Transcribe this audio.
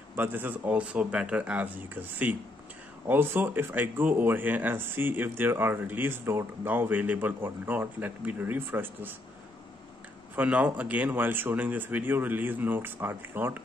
But this is also better, as you can see. Also, if I go over here and see if there are release notes now available or not, let me refresh this. For now, again, while showing this video, release notes are not